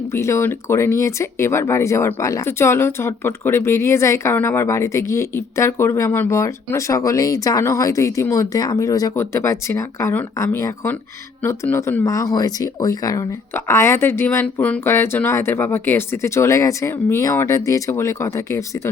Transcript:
বিলও করে নিয়েছে, এবার বাড়ি যাওয়ার পালা। তো চলো ঝটপট করে বেরিয়ে যাই, কারণ আবার বাড়িতে গিয়ে ইফতার করবে আমার বর। তোমরা সকলেই জানো হয়তো ইতিমধ্যে আমি রোজা করতে পারছি না, কারণ আমি এখন নতুন নতুন মা হয়েছি ওই কারণে। তো আয়াতের ডিমান্ড পূরণ করার জন্য আয়াতের বাবা কেএফসিতে চলে গেছে। মেয়ে অর্ডার দিয়েছে বলে কথা, কেএফসি তো।